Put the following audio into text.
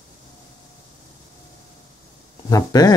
Not bad.